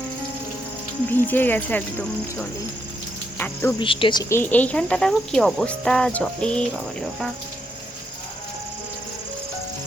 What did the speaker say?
ভিজে গেছে একদম জলে, এত বৃষ্টি হচ্ছে। এইখানটা দেখো কি অবস্থা জলে, বাবারে বাবা।